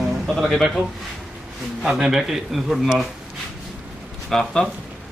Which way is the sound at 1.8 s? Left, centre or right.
Centre.